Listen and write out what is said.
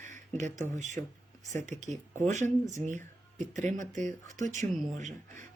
Для того, щоб все-таки кожен зміг підтримати хто чим може.